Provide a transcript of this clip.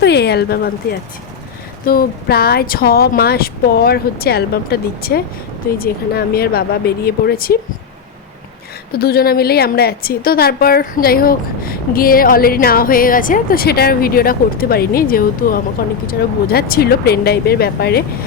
তো এই অ্যালবাম আনতে যাচ্ছি। তো প্রায় 6 মাস পর হচ্ছে অ্যালবামটা দিচ্ছে। তো এই যেখানে আমি আর বাবা বেরিয়ে পড়েছি, তো দুজনে মিলেই আমরা যাচ্ছি। তো তারপর যাই হোক, গিয়ে অলরেডি নেওয়া হয়ে গেছে, তো সেটার ভিডিওটা করতে পারিনি, যেহেতু আমাকে অনেক কিছু আরও বোঝাচ্ছিলো পেন ড্রাইভের ব্যাপারে।